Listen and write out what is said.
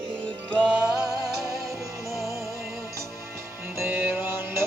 Goodbye to love. There are no